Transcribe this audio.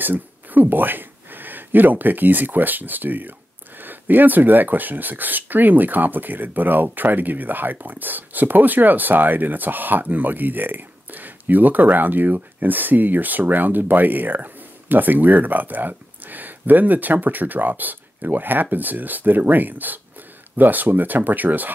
Jason, oh boy, you don't pick easy questions, do you? The answer to that question is extremely complicated, but I'll try to give you the high points. Suppose you're outside and it's a hot and muggy day. You look around you and see you're surrounded by air. Nothing weird about that. Then the temperature drops, and what happens is that it rains. Thus, when the temperature is